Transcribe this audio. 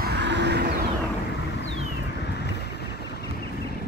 (no speech)